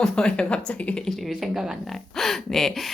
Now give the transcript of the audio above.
뭐예요? 갑자기 이름이 생각 안 나요. 네.